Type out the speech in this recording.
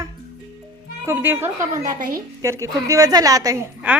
खूप दिवस करू का बंद आता ही? कर की, खूप दिवस झाला आता हे. आ?